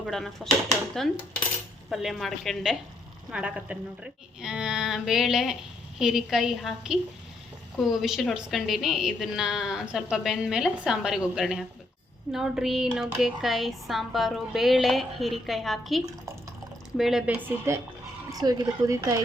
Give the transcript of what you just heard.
ಬಿಡೋಣ ಫಸ್ಟ್ ಅಂತಂದು ಪಲ್ಯ ಮಾಡ್ಕೊಂಡೆ, ಮಾಡಾಕತ್ತೇನೆ ನೋಡ್ರಿ. ಬೇಳೆ ಹೀರಿಕಾಯಿ ಹಾಕಿ ವಿಶಿಲ್ ಹೊಡ್ಸ್ಕೊಂಡಿನಿ. ಇದನ್ನು ಒಂದು ಸ್ವಲ್ಪ ಬೆಂದ ಮೇಲೆ ಸಾಂಬಾರಿಗೆ ಒಗ್ಗರಣೆ ಹಾಕಬೇಕು ನೋಡ್ರಿ. ನುಗ್ಗೆಕಾಯಿ ಸಾಂಬಾರು, ಬೇಳೆ ಹೀರಿಕಾಯಿ ಹಾಕಿ ಬೇಳೆ ಬೇಯಿಸಿದ್ದೆ. ಸೊ ಇದು ಕುದೀತಾ.